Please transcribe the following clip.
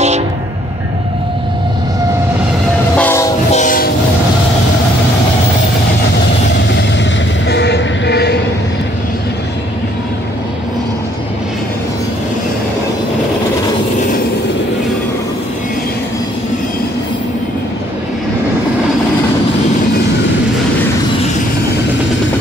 (no speech)